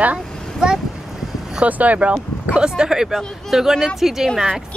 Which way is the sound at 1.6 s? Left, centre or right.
Right.